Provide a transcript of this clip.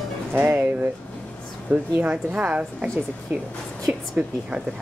Hey, the spooky haunted house. Actually, it's a cute, spooky haunted house.